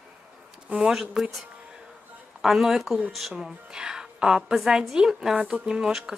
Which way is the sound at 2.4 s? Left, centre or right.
Centre.